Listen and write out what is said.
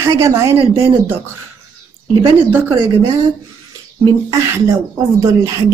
حاجة معانا لبان الدكر. لبان الدكر يا جماعة من أحلى وأفضل الحاجات.